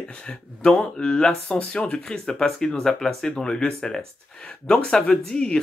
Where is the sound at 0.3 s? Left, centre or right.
Centre.